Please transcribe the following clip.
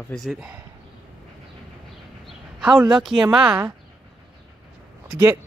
Is it? How lucky am I to get